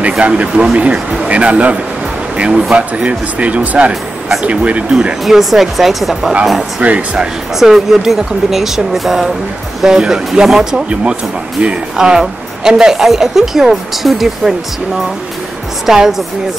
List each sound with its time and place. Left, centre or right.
0.2 s speech: right
5.2 s speech: centre
6.8 s speech: right
7.5 s a woman's voice: centre
15.8 s a woman's voice: centre